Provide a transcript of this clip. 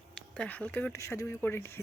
তাই হালকা একটু সাজুগুজু করে নিয়েছি।